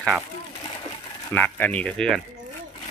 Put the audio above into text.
ครับ หนักอันนี้ก็คือกัน